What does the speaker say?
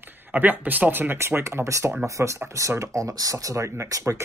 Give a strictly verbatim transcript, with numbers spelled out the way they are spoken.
Uh, but yeah, I'll be starting next week, and I'll be starting my first episode on Saturday next week.